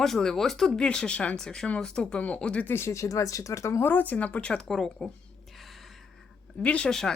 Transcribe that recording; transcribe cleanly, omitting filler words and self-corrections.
Можливо, ось тут більше шансів, що ми вступимо у 2024 році на початку року. Більше шансів.